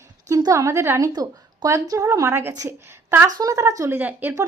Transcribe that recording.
কিন্তু আমাদের রানী তো কয়েকদিন হলো মারা গেছে। তা শুনে তারা চলে যায়। এরপর।